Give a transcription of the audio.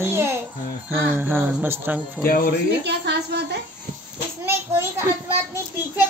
है। हाँ, Mustang Ford. क्या हो रही है? क्या खास बात है इसमें? कोई खास बात नहीं, पीछे।